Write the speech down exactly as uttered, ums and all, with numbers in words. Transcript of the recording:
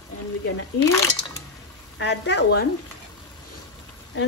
And we're gonna add that one. And